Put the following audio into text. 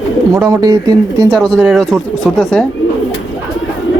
মোটামুটি 3-4 বছর ধরে এটা ছুটতেছে।